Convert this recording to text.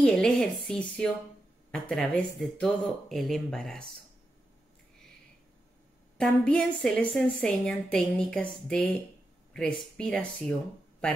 Y el ejercicio a través de todo el embarazo. También se les enseñan técnicas de respiración.